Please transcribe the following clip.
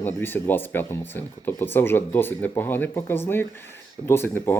На 225-му цинку. Тобто це вже досить непоганий показник, досить непоганий.